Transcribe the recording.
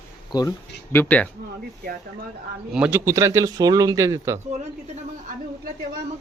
कोण, बिबट्या? हा, बिबट्या. आता मग आम्ही म्हणजे कुत्र्याने त्याला सोडलं ते तिथं? सोडून तिथं ना, मग आम्ही उठला तेव्हा मग.